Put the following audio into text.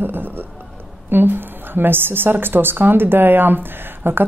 Nu, mēs sarakstos kandidējām.